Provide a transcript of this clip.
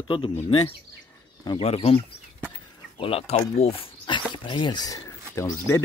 Todo mundo, né? Agora vamos colocar o ovo aqui para eles. Tem uns bebês.